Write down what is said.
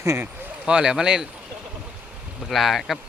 พอแล้วมาเล่น บักลากับ